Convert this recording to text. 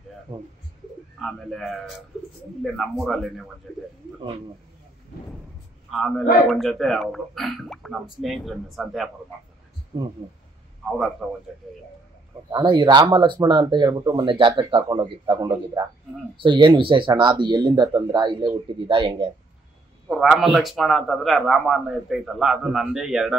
ಆಮೇಲೆ ಇಲ್ಲೇ ನಮ್ಮೂರಲ್ಲೇನೆ ಒಂದ್ ಜೊತೆ, ಆಮೇಲೆ ಒಂದ್ ಜೊತೆ ಅವರು ನಮ್ಮ ಸ್ನೇಹಿತರನ್ನ ಸಂತೆ ವ್ಯಾಪಾರ ಮಾಡ್ತಾರೆ, ಅವ್ರ ಹತ್ರ ಒಂದ್ ಜೊತೆ. ಅಣ್ಣ, ಈ ರಾಮ ಲಕ್ಷ್ಮಣ ಅಂತ ಹೇಳ್ಬಿಟ್ಟು ಮೊನ್ನೆ ಜಾತ್ರೆಗೆ ತಗೊಂಡೋಗಿದ್ರ? ಸೊ ಏನ್ ವಿಶೇಷ ಅಣ್ಣ? ಅದು ಎಲ್ಲಿಂದ ತಂದ್ರ, ಇಲ್ಲೇ ಹುಟ್ಟಿದ ಹೆಂಗೆ? ರಾಮ ಲಕ್ಷ್ಮಣ ಅಂತಂದ್ರೆ ರಾಮ ಅನ್ನೋ ಎತ್ತೈತಲ್ಲ, ಅದು ನಂದೇ.